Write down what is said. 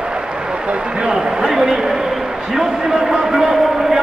では最後に広島カープの。